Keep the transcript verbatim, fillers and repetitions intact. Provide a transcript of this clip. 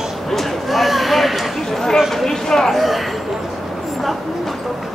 Вздохнула только.